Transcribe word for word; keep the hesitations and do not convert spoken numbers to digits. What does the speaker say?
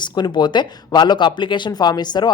తీసుకుని పోతే వాళ్ళు ఒక అప్లికేషన్ ఫామ్ ఇస్తారు.